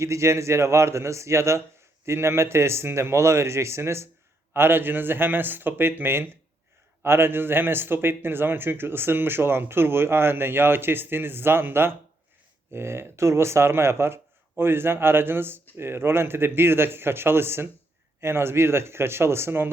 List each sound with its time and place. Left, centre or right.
0.0 s a man's voice: right